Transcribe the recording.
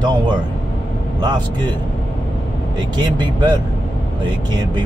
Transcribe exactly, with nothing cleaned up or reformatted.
Don't worry. Life's good. It can be better. It can be.